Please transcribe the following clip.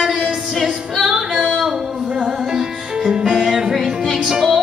This is blown over and everything's